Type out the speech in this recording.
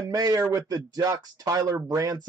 Mayer with the Ducks, Tyler Branson.